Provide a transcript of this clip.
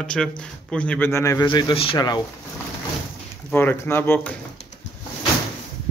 Później będę najwyżej dościelał. Worek na bok.